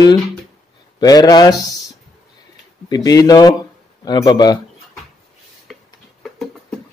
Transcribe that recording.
Peras, pipino, ano pa ba?